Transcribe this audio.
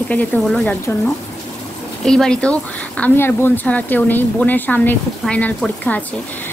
থেকে যেতে হলো, যার জন্য এই বাড়িতেও আমি আর বোন ছাড়া কেউ নেই। বোনের সামনে খুব ফাইনাল পরীক্ষা আছে।